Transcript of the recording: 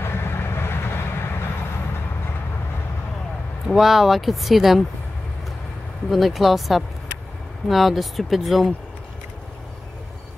Wow, I could see them. I'm gonna close up. Now the stupid zoom.